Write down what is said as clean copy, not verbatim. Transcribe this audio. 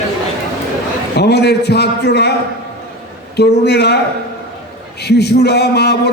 আমাদের ছাত্ররা, তরুণেরা, শিশুরা, মা বোন।